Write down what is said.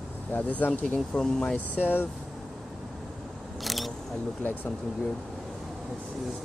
Yeah, this I'm taking for myself. I look like something weird. This is